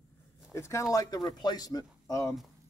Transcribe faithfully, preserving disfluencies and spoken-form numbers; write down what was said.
It's kind of like the replacement um,